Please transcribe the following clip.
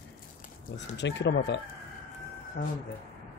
3000km마다 하는데.